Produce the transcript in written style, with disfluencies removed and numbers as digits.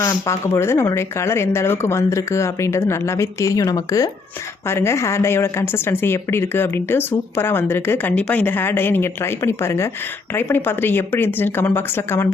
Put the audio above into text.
பார்க்கும்பொழுது நம்மளுடைய கலர் எந்த அளவுக்கு வந்திருக்கு அப்படின்றது நல்லாவே தெரியும் நமக்கு. பாருங்கள், ஹேர் டையோட கன்சிஸ்டன்சி எப்படி இருக்குது அப்படின்ட்டு சூப்பராக வந்திருக்கு. கண்டிப்பாக இந்த ஹேர் டையை நீங்கள் ட்ரை பண்ணி பாருங்கள். ட்ரை பண்ணி பார்த்துட்டு எப்படி இருந்துச்சுன்னு கமெண்ட் பாக்ஸில் கமெண்ட்.